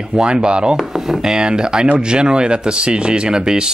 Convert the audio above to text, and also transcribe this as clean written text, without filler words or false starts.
Wine bottle, and I know generally that the CG is going to be